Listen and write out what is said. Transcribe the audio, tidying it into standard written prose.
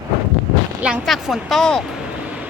หลังจากฝนตก